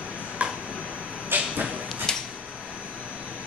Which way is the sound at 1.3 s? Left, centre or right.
Right.